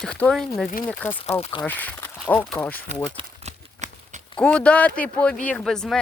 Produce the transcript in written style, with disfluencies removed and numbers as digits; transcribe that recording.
Хто він, но він якраз алкаш. Алкаш, вот. Куда ти побіг без мене?